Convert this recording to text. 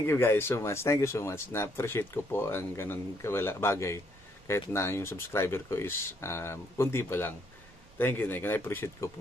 Thank you guys so much. Thank you so much. Na-appreciate ko po ang ganun bagay. Kahit na yung subscriber ko is kunti pa lang. Thank you, Nick. Na-appreciate ko po.